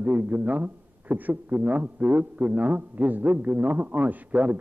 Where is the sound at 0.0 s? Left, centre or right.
Right.